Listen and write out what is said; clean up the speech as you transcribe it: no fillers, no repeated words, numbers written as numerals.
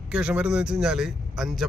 Location വരുന്നത് വെച്ച് കഴിഞ്ഞാൽ.